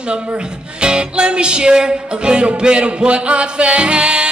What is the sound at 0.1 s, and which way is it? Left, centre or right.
Speech, right.